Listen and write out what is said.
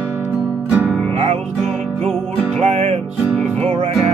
Well, I was gonna go to class before I got.